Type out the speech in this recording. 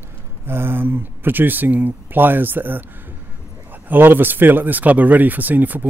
Producing players that a lot of us feel at this club are ready for senior football.